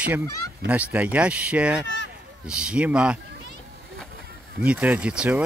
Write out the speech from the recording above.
Общем, настоящая зима. Нетрадиционная.